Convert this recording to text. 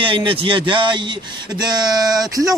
Inna-t yaday, d tella.